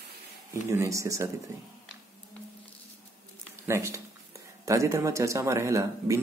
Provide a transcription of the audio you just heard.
Indonesia સાથે થઈ. Next, તાજેતરમાં ચર્ચામાં રહેલા બિન